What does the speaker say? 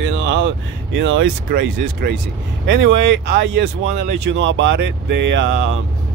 You know how, you know, it's crazy, it's crazy. Anyway, I just want to let you know about it.